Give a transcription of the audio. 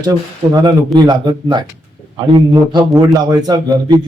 कोणाला नोकरी लागत नाही आणि मोठा बोर्ड लावायचा, गर्दी.